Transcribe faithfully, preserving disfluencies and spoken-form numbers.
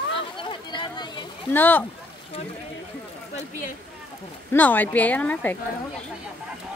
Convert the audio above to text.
No. El pie. No, el pie ya no me afecta.